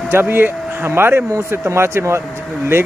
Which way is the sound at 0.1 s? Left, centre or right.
Right.